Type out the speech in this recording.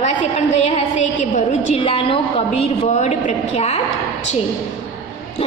પ્રવાસે પણ ગયા હશે કે ભરૂચ જિલ્લાનો કબીર વડ પ્રખ્યાત છે.